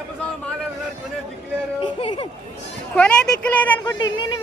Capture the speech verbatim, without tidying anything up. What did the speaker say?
కొనే దిక్కు లేదనుకుంటే ఇన్ని.